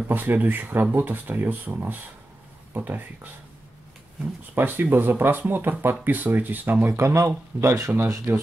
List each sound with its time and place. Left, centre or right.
0.1 s speech: right
4.6 s speech: right
7.0 s speech: right